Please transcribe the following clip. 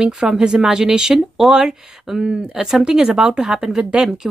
From his imagination, or something is about to happen with them.